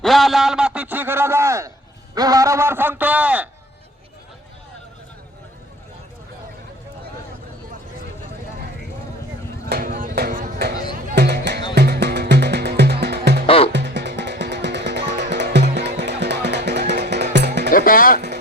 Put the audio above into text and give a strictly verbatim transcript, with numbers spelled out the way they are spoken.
या लाल मातीची गरज आहे, मी वारंवार सांगतोय. हो. हे पहा.